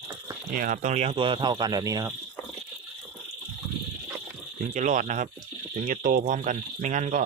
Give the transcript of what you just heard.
นี่ครับต้องเลี้ยงตัวเท่ากันแบบนี้นะครับ ถึงจะรอดนะครับ ถึงจะโตพร้อมกัน ไม่งั้นก็